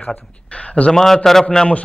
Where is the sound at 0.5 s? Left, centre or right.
Left.